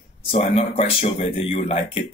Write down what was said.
So I'm not quite sure whether you like it.